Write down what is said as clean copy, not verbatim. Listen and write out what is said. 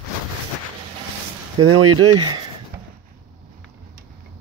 And then all you do,